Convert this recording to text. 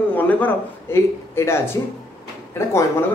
ମନେକର ଏଇଟା ଅଛି, ଏଇଟା କଏନ୍ ମନେକର।